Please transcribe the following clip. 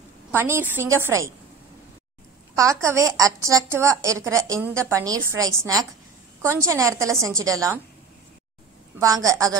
பன்னீர் finger fry. பார்க்கவே அட்ராக்டிவாக இருக்கிற இந்த பன்னீர் ஃப்ரை ஸ்நாக் கொஞ்ச நேரத்தில் செஞ்சிடலாம். வாங்க.